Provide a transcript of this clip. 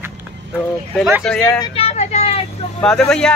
तो पहले तो ये बादे भैया।